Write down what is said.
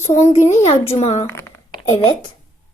Son günü ya cuma. Evet.